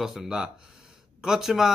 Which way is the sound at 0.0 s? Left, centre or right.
Centre.